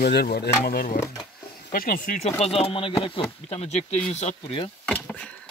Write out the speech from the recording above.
Meyveler var, elmalar var. Başkan suyu çok fazla almana gerek yok. Bir tane Jack Daniels at buraya.